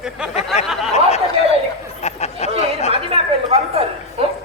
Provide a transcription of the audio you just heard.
ಮಾತ ಬೇರೆ. ಮದಿಮೆ ಬಂತಾರೆ.